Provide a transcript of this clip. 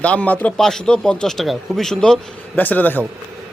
দাম মাত্র 550 টাকা। খুবই সুন্দর। ব্যাকসাইডে দেখাও।